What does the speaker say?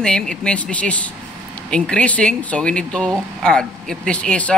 Name, it means this is increasing, so we need to add. If this is